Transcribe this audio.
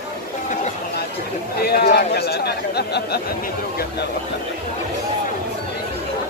Ja. Ni drugega.